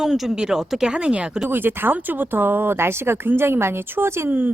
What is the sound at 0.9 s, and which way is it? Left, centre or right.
Speech, right.